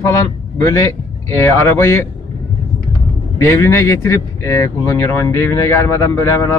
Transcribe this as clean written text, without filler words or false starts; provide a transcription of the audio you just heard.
Falan böyle arabayı devrine getirip kullanıyorum. Hani devrine gelmeden böyle hemen.